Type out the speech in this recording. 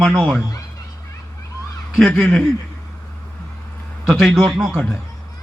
ન હોય, ખેતી નહીં, તો તે દોટ ન કઢાય.